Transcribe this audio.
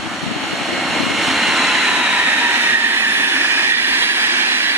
(no speech)